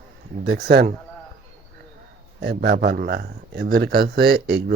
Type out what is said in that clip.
দেখছেন, এ ব্যাপার না, এদের কাছে এগুলো।